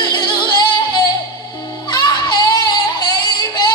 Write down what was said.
Little.